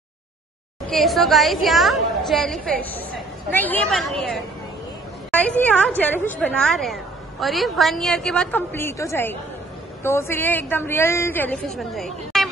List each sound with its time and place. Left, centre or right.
0.8 s a woman's voice: centre